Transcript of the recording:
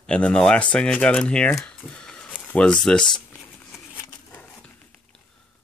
And then the last thing I got in here was this.